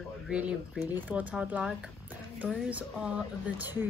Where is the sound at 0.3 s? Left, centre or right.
Centre.